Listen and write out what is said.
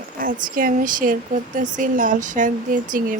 আজকে আমি শেয়ার করতেছি লাল শাক দিয়ে চিংড়ি।